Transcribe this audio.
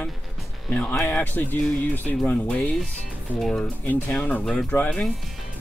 Now I actually do usually run Waze for in-town or road driving.